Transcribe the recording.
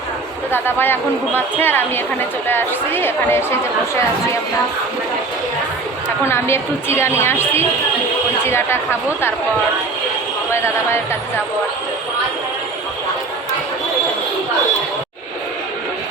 তো দাদাভাই এখন ঘুমাচ্ছে আর আমি এখানে চলে আসছি। এখানে এসে যে বসে আছি আমরা। এখন আমি একটু চিড়া নিয়ে আসছি, ওই চিড়াটা খাবো, তারপর তোমার দাদাভাইয়ের কাছে যাবো আর কি।